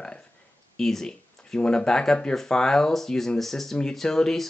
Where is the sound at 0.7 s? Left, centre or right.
Centre.